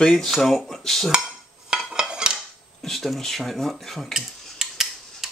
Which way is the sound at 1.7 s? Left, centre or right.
Centre.